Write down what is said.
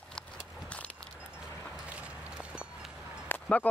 Bako.